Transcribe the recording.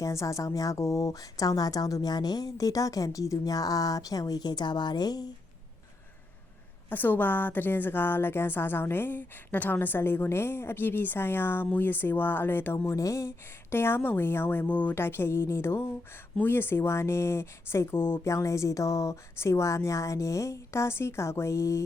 ကမ်းစာစောင်များကိုကျောင်းသားကျောင်းသူများနှင့်ဒေသခံပြည်သူများအားဖြန့်ဝေခဲ့ကြပါတယ်။အဆိုပါသတင်းစကားလက်ကမ်းစာစောင်တွင်2024ခုနှစ်အပြည်ပြည်ဆိုင်ရာမူးယစ်ဆေးဝါးအလွဲသုံးမှုနှင့်တရားမဝင်ရောင်းဝယ်မှုတိုက်ဖျက်ရေးနေ့သို့မူးယစ်ဆေးဝါးနှင့်စိတ်ကိုပြောင်းလဲစေသောဆေးဝါးများအနေတားဆီးကာကွယ်ရေး။